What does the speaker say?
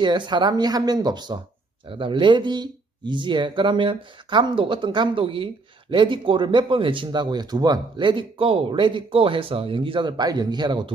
사람이 한 명도 없어. 자, 그 다음 ready is에 그러면 어떤 감독이 ready go를 몇 번 외친다고요? 두 번. Ready go, ready go 해서 연기자들 빨리 연기해라고 두.